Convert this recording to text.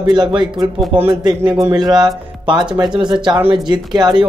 भी लगभग equal performance देखने को मिल रहा है। 5 मैच में से 4 मैच जीत के आ रही है।